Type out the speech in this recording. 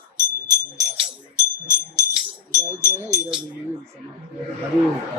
जय जय रघुवीर समर्थ. हरी.